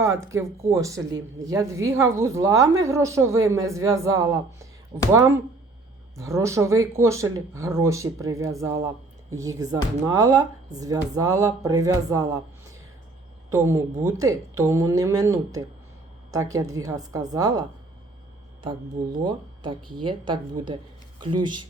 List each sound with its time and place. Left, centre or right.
0.0 s speech: centre
6.1 s speech: centre
13.5 s speech: centre
19.2 s speech: right